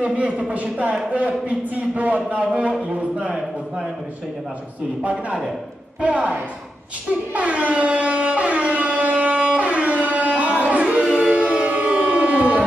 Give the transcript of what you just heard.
Вместе посчитаем от 5 до 1 и узнаем решение наших судей. Погнали! 5, 4, 1.